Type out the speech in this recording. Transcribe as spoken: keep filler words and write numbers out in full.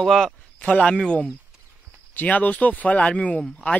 होगा फल army warm. जी हाँ दोस्तों, फल आर्मी वॉर्म। आज।